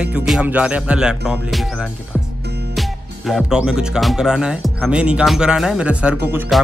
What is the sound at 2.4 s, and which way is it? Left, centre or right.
Music, right.